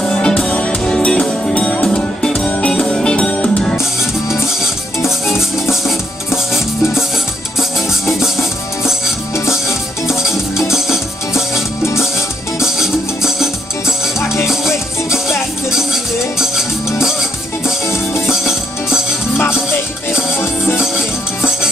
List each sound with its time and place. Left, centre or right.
0.0 s music: centre
0.8 s music: centre
5.2 s music: centre
8.1 s music: centre
12.6 s music: centre
17.6 s music: left
18.3 s music: centre
20.1 s music: left